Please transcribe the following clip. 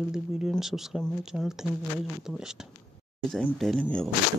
The video and subscribe my channel. Thank you guys, all the best. As I am telling you about.